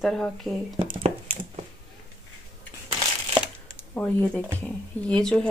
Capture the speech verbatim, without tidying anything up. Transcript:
तरह के। और ये देखें, ये जो है।